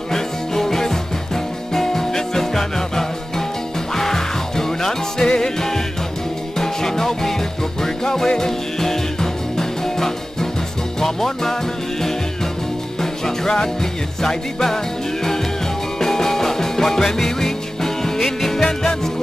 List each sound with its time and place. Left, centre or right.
0.1 s music: centre
13.0 s music: centre
16.0 s music: centre